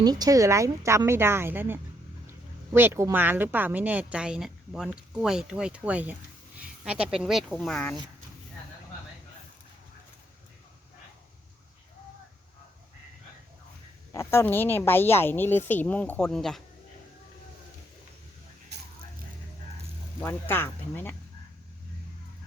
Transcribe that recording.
นี่ชื่ออะไรไม่จำไม่ได้แล้วเนี่ย เวทกุมารหรือเปล่าไม่แน่ใจนะบอนกล้วยถ้วยถ้วยเนี่ย น่าจะเป็นเวทกุมาร แล้วต้นนี้เนี่ยใบใหญ่นี่ฤาษีมงคลจ้ะ บอนกาบเห็นไหมเนี่ย